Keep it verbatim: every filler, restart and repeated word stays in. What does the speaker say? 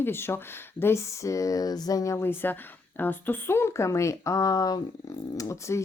Що десь е, зайнялися е, стосунками, а м, оцей.